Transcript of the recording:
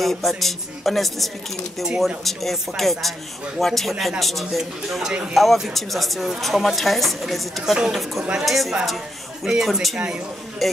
But honestly speaking, they won't forget what happened to them. Our victims are still traumatized, and as the Department of Community Safety, will continue.